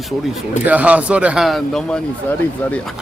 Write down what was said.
Sorry, sorry. 아, sorry. No money, sorry, sorry.